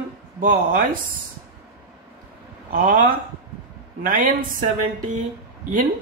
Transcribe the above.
Boys or 970 in.